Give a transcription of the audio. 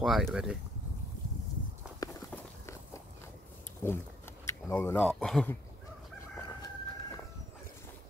Quite ready. No, they're not.